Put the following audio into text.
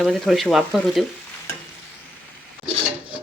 त्यामध्ये थोडीशी वाफ भरू देऊ.